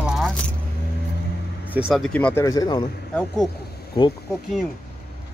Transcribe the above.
Lá. Você sabe de que matéria é isso aí não, né? É o coco. Coco. Coquinho.